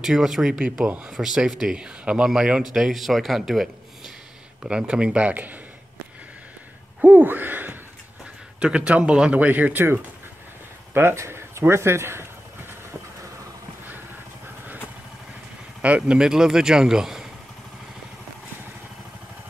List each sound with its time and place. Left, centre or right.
0.0 s speech: centre; by 5.6 s right
7.0 s a sound: right
8.5 s speech: centre
10.9 s speech: right
16.1 s speech: centre